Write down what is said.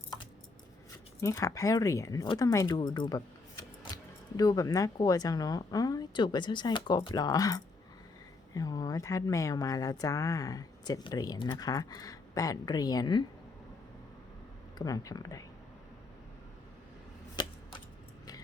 นี่ค่ะไพ่เหรียญ โอ้ทำไมดูแบบน่ากลัวจังเนาะอ๋อจูบกับเจ้าชายกบเหรอ อ๋อทาสแมวมาแล้วจ้า7เหรียญนะคะ8เหรียญ กำลังทำอะไร